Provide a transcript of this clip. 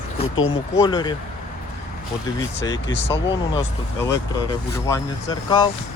В крутому кольорі. Подивіться, який салон у нас тут, електрорегулювання дзеркал.